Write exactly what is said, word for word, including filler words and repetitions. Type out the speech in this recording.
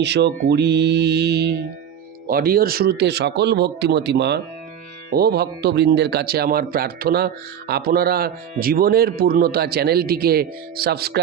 কুড়ি। অডিওর শুরুতে সকল ভক্তিমতী মা ও ভক্তবৃন্দের কাছে আমার প্রার্থনা, আপনারা জীবনের পূর্ণতা চ্যানেলটিকে সাবস্ক্রাইব।